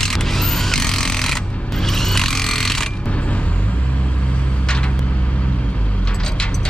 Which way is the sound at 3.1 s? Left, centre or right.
Left.